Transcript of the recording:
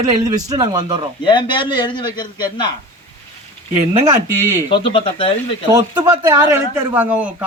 எழுதி வச்சுட்டு நாங்க வந்துடுறோம். என் பேர்ல எழுதி வைக்கிறதுக்கு என்ன? என்னங்க ஆண்டி? சொத்து பத்திரத்தை எழுதி வைக்க. சொத்து பத்த யாரும் எழுதி தருவாங்க?